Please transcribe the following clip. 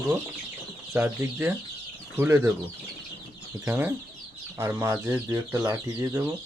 পুরো চারদিক দিয়ে খুলে দেব এখানে, আর মাঝে দু একটা লাঠি দিয়ে দেবো।